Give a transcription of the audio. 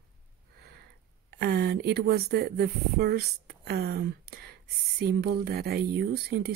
And it was the first symbol that I used in this.